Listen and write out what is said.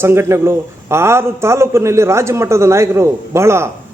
ಸಂಘಟನೆಗಳು 6 ತಾಲೂಕಿನಲ್ಲಿ ರಾಜ್ಯ ಮಟ್ಟದ ನಾಯಕರು ಬಹಳ.